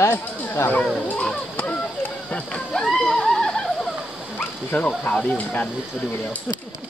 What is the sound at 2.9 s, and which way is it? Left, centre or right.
Snicker, centre.